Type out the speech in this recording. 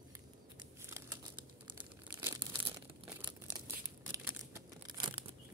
(no speech)